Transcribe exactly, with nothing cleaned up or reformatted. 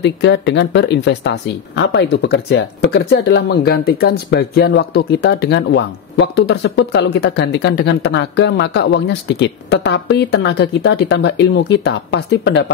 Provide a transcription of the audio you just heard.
Ketiga, dengan berinvestasi. Apa itu bekerja? Bekerja adalah menggantikan sebagian waktu kita dengan uang. Waktu tersebut kalau kita gantikan dengan tenaga, maka uangnya sedikit. Tetapi tenaga kita ditambah ilmu kita, pasti pendapatan.